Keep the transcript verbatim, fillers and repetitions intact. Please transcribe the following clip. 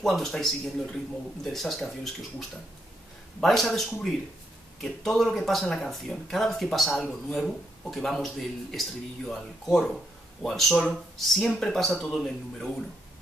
Cuando estáis siguiendo el ritmo de esas canciones que os gustan. Vais a descubrir que todo lo que pasa en la canción, cada vez que pasa algo nuevo, o que vamos del estribillo al coro o al solo, siempre pasa todo en el número uno.